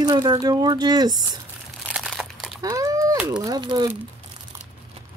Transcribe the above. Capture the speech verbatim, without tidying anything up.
They're gorgeous. I love them.